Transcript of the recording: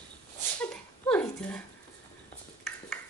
Guarda, pulito.